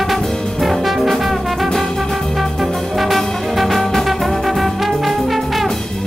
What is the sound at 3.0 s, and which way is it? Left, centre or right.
Music, centre.